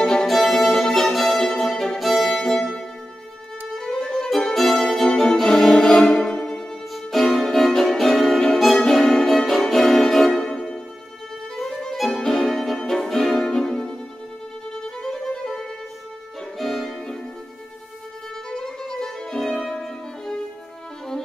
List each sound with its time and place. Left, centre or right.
0.0 s music: centre
15.0 s violin: centre
16.5 s music: centre
18.6 s music: centre